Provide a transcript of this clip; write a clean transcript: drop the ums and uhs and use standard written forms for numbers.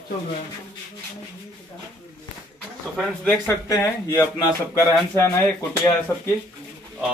तो फ्रेंड्स देख सकते हैं ये अपना सबका रहन सहन है, कुटिया है सबकी।